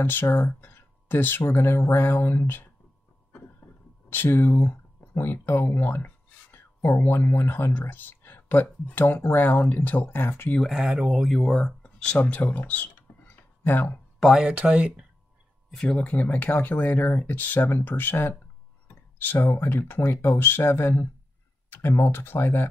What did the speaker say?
Answer. This we're going to round to 0.01 or 1/100th. But don't round until after you add all your subtotals. Now, biotite, if you're looking at my calculator, it's 7%. So I do 0.07. I multiply that